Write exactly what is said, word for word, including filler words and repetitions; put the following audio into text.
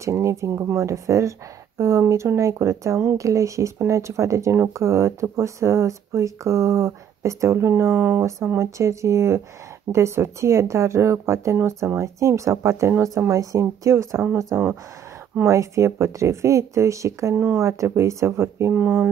În living mă refer, Miruna îi curăța unghiile și îi spunea ceva de genul că tu poți să spui că peste o lună o să mă ceri de soție, dar poate nu o să mai simt sau poate nu o să mai simt eu sau nu o să mai fie potrivit și că nu ar trebui să vorbim.